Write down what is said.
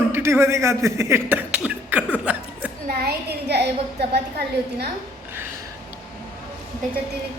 क्वांटिटीमध्ये खाते ते टाकलं, कडू लागलं. नाही, तिने बघ, चपाती खाल्ली होती ना, त्याच्यात तिने.